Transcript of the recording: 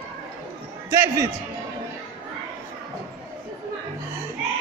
David.